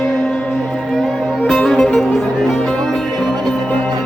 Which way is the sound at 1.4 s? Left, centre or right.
Centre.